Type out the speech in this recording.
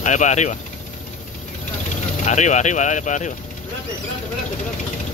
Dale para arriba. Arriba, arriba, dale para arriba. Espérate, espérate, espérate, espérate.